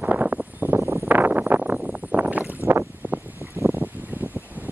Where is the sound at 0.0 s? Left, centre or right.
Right.